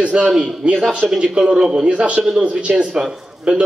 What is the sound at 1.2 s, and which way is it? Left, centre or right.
A man's voice, right.